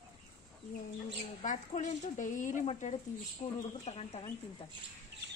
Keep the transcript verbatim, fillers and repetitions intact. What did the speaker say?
ಇದು ಬಾತ್ಕೋಳಿ ಅಂತೂ ಡೈಲಿ ಮೊಟ್ಟೆ ಇಡುತ್ತೆ. ಸ್ಕೂಲ್ ಹುಡುಗರು ತಗೊಂಡು ತಗೊಂಡು ತಿಂತಾರೆ.